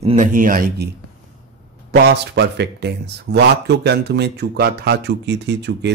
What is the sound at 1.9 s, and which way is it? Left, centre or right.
Speech, right.